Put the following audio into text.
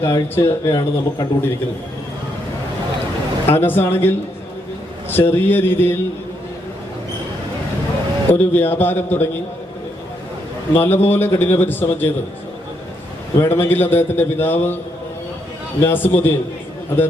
കാഴ്ച തന്നെയാണ് നമ്മൾ കണ്ടുകൊണ്ടിരിക്കുന്നത്. അനസാണെങ്കിൽ ചെറിയ രീതിയിൽ ഒരു വ്യാപാരം തുടങ്ങി നല്ലപോലെ കഠിന പരിശ്രമം ചെയ്തത്. വേണമെങ്കിൽ അദ്ദേഹത്തിന്റെ പിതാവ് നാസിമുദ്ദീൻ അദ്ദേഹം.